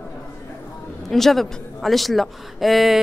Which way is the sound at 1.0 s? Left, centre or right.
Centre.